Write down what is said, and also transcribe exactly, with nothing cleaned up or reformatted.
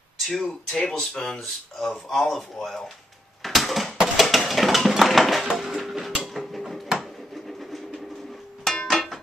Two tablespoons of olive oil.